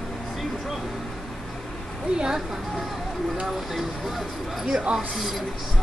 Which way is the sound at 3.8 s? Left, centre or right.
Centre.